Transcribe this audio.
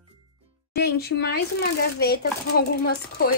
Gente, mais uma gaveta com algumas coisas.